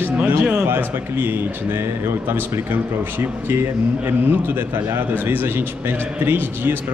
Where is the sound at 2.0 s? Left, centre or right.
Right.